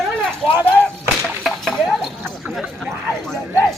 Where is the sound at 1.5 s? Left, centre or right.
Centre.